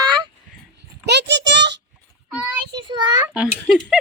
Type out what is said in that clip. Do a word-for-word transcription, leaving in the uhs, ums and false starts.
ആ.